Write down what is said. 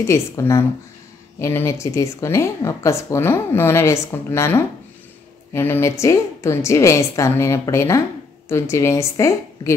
తీసుకున్నాను. ఎండుమిర్చి తీసుకుని ఒక్క స్పూను నూనె వేసుకుంటున్నాను. ఎండుమిర్చి తుంచి వేయిస్తాను నేను ఎప్పుడైనా. తుంచి వేయిస్తే.